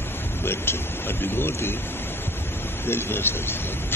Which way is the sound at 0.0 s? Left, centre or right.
Left.